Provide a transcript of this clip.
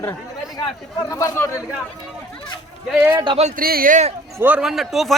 Tipper number ನೋಡ್ರಿ ಇಲ್ಲಿ, KA 33 A 4125.